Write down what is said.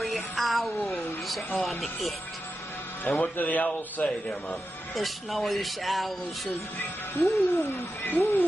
Owls on it. And what do the owls say there, Mom? The snowy owls said, ooh, ooh.